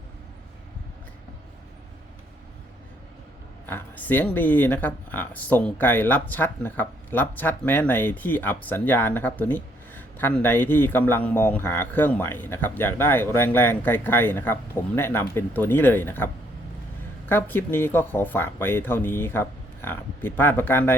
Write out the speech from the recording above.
เสียงดีนะครับส่งไกลรับชัดนะครับ รับชัดแม้ในที่อับสัญญาณนะครับ ตัวนี้ ท่านใดที่กำลังมองหาเครื่องใหม่นะครับ อยากได้แรงๆไกลๆนะครับ ผมแนะนำเป็นตัวนี้เลยนะครับ ครับคลิปนี้ก็ขอฝากไว้เท่านี้ครับ ผิดพลาดประการใด